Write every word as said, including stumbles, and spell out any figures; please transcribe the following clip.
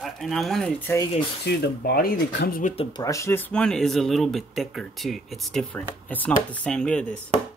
And I wanted to tell you guys too, the body that comes with the brushless one is a little bit thicker too. It's different. It's not the same. Look at this.